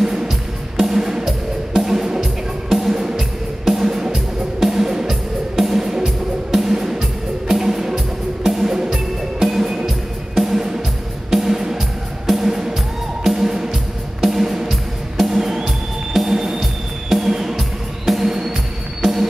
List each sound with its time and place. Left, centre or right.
0.0 s music: centre